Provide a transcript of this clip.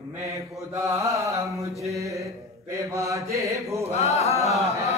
मैं खुदा मुझे पे वाजिब हुआ है।